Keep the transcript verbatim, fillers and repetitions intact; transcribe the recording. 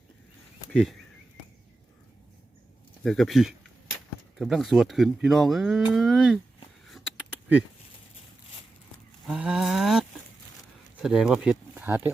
พี่ แล้วก็พี่ กำลังสวดขึ้นพี่น้องเอ้ย พี่ ปาด แสดงว่าเพชรหาได้